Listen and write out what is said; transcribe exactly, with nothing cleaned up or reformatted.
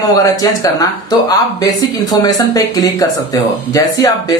वगैरह चेंज करना, तो आप बेसिक इन्फॉर्मेशन पे क्लिक कर सकते हो। जैसे आप।